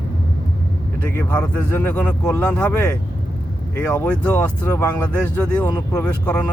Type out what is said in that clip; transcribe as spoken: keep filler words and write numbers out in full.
এটা কি ভারতের জন্য কোনো কল্যাণ হবে? এই অবৈধ অস্ত্র বাংলাদেশ যদি অনুপ্রবেশ করানো।